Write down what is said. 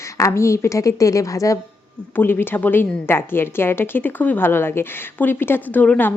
আমি এই পিঠাকে তেলে ভাজা পুলি পিঠা বলেই ডাকি আর কি। আর এটা খেতে খুবই ভালো লাগে। পুলি পিঠা তো ধরুন।